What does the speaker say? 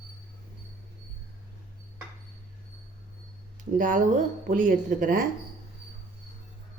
இந்த அளவு புளி எடுத்துருக்கிறேன்.